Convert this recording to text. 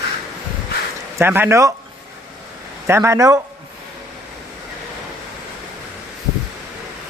จารย์พานุ จารย์พานุ